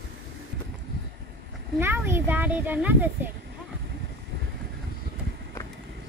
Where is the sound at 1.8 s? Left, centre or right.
Centre.